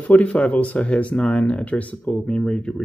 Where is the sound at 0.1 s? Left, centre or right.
Left.